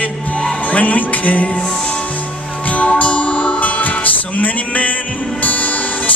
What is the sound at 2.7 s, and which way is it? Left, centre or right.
Music, left.